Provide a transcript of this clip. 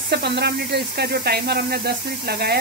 से 15 मिनट इसका जो टाइमर हमने 10 मिनट लगाया।